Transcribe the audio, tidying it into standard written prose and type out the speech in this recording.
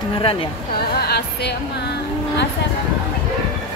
Beneran ya? AC mah. AC.